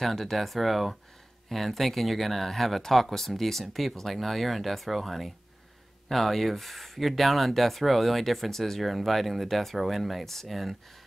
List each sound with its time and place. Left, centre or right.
0.0 s speech: centre